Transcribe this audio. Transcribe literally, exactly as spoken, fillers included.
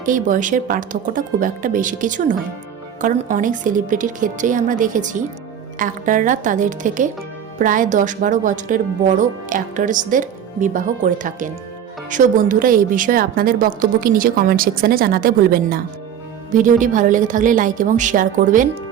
এই বয়সের পার্থক্যটা খুব একটা বেশি কিছু নয়, কারণ অনেক সেলিব্রিটির ক্ষেত্রেই আমরা দেখেছি অ্যাক্টাররা তাদের থেকে প্রায় দশ বারো বছরের বড় অ্যাক্টার্সদের বিবাহ করে থাকেন। সো বন্ধুরা, এই বিষয়ে আপনাদের বক্তব্য কি নিচে কমেন্ট সেকশানে জানাতে ভুলবেন না। ভিডিওটি ভালো লেগে থাকলে লাইক এবং শেয়ার করবেন।